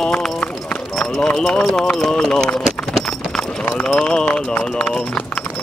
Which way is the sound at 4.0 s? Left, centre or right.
Left.